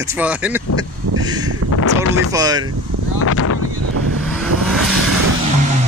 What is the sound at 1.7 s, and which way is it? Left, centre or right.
Speech, left.